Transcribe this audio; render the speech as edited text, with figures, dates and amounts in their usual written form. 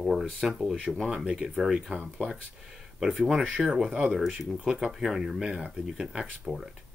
Or as simple as you want, make it very complex. But if you want to share it with others, you can click up here on your map and you can export it.